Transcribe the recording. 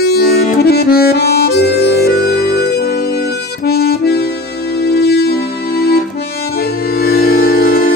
(no speech)